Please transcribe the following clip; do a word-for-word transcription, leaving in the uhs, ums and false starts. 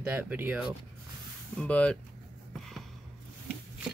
That video, but.